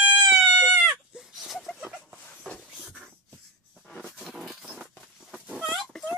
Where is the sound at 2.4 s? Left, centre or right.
Centre.